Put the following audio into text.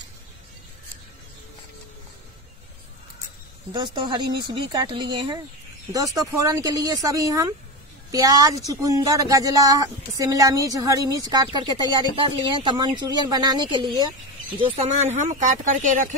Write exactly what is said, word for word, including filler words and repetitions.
दोस्तों हरी मिर्च भी काट लिए हैं। दोस्तों फोरन के लिए सभी हम प्याज, चुकंदर, गजला, शिमला मिर्च, हरी मिर्च काट करके तैयारी कर लिए हैं। तो मंचूरियन बनाने के लिए जो सामान हम काट करके रखे।